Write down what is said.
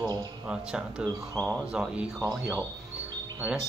Trạng từ khó dò ý, khó hiểu.